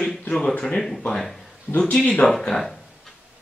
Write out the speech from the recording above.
চরিত্র গঠনের উপায়, দুটিরই দরকার।